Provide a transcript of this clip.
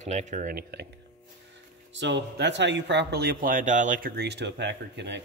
Connector or anything. So that's how you properly apply dielectric grease to a Packard Connect.